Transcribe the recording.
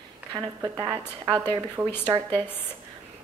Kind of put that out there before we start this.